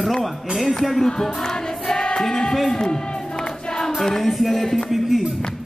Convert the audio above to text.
Arroba Herencia Grupo y en el Facebook Herencia de Timbiquí.